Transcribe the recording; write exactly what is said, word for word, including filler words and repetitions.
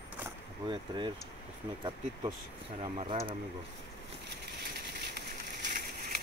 Voy a traer los mecatitos para amarrar, amigos.